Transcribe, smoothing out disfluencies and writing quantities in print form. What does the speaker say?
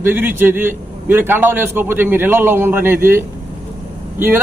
బెదిరించేది, మీరు కండవలు వేసుకోకపోతే మీరు ఇళ్లలో ఉండరనేది. ఈ విధంగా.